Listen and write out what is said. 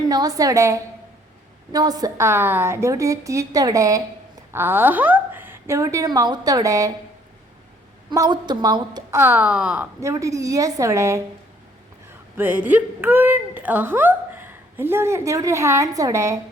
Nose എവിടെ? Nose. ആ, ദേവുട്ടിയുടെ teeth എവിടെ? ആഹാ. ദേവുട്ടിയുടെ മൗത്ത് എവിടെ? Mouth, mouth. ആ, ദേവുട്ടിയുടെ ഇയേഴ്സ് എവിടെ? Very good. ആഹാ, എല്ലാവരും. ദേവുട്ടിയുടെ ഹാൻഡ്സ് എവിടെ?